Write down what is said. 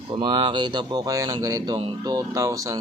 Kung makakita po kayo ng ganitong 2000.